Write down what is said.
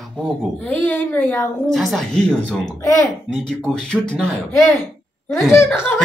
Google. Hii aina ya Google. Sasa hiyo Onsongo. Nikikushoot nayo. Unajua inakaa.